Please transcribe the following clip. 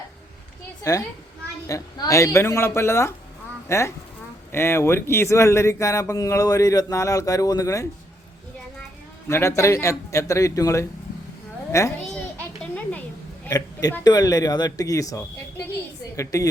ഏ ഇബനും നിങ്ങളൊപ്പല്ലതാ? ഒരു കീസ് വെള്ളരിക്കാനപ്പം നിങ്ങൾ ഒരു 24 ആൾക്കാർ പോന്നിക്കണ്. എന്നിട്ട് എത്ര വിറ്റു നിങ്ങൾ? 8 വെള്ളരി അതോ 8 കീസോ? 8.